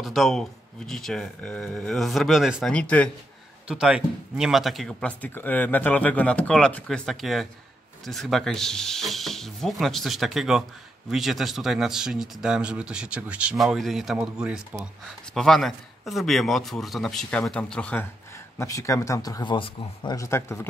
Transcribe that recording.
Od dołu widzicie, zrobione jest na nity. Tutaj nie ma takiego metalowego nadkola, tylko jest takie, to jest chyba jakaś włókno czy coś takiego. Widzicie, też tutaj na trzy nity dałem, żeby to się czegoś trzymało, jedynie tam od góry jest pospawane. Zrobiłem otwór, to napsikamy tam trochę wosku. Także tak to wygląda.